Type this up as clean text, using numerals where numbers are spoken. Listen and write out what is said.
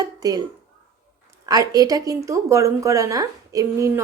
তেল। আর এটা কিন্তু গরম করা না, এমনি।